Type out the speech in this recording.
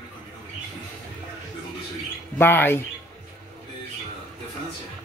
Bye.